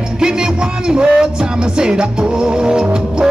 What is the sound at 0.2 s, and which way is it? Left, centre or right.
Music, centre.